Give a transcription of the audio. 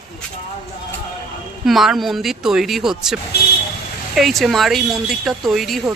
মার মন্দির তৈরি হচ্ছে। এই যে মার এই মন্দিরটা তৈরি হচ্ছে।